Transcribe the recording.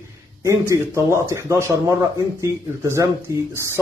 انت اتطلقتي 11 مرة، انت التزمتي.